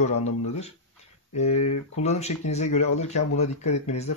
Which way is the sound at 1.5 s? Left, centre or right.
Left.